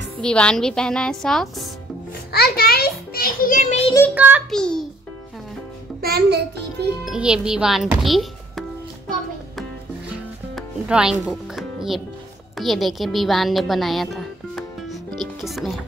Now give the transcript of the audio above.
विवान भी पहना है सॉक्स। और गाइस देखिए मेरी कॉपी। हाँ। मैम ने दी थी। ये विवान की copy, drawing book. ये देखिए विवान ने बनाया था 21 में।